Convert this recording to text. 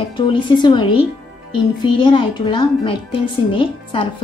Electrolysis വഴി inferior ആയിട്ടുള്ള മെറ്റൽസിൻ്റെ surface.